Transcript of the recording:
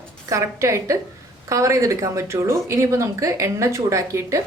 കറക്റ്റായിട്ട് കവർ ചെയ്തെടുക്കാൻ പറ്റുള്ളൂ. ഇനിയിപ്പോൾ നമുക്ക് എണ്ണ ചൂടാക്കിയിട്ട്